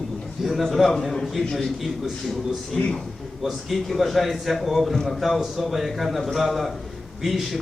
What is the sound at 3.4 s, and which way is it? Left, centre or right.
A man's voice, centre.